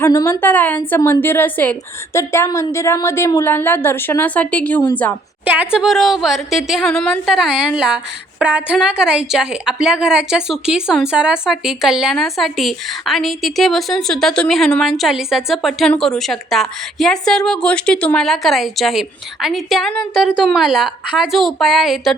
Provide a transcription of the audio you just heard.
हनुमंतरायांचं मंदिर असेल तर त्या मंदिरामध्ये मुलांना दर्शनासाठी घेऊन जा. त्याचबरोबर तेथे हनुमंतरायांना प्रार्थना करायची आहे आपल्या घराच्या सुखी संसारासाठी, कल्याणासाठी. आणि तिथे बसून सुद्धा तुम्ही हनुमान चालिसाचं पठण करू शकता. ह्या सर्व गोष्टी तुम्हाला करायच्या आहे. आणि त्यानंतर तुम्हाला हा जो उपाय आहे तर.